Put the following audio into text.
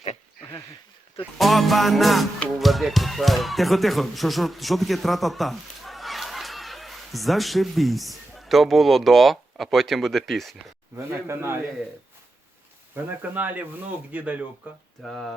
Обана! Води кусаю. Тихо, тихо, що таке тра-та-та? Зашибісь. То було до, а потім буде після. Ви на каналі. Ви на каналі внук діда Любка. Так.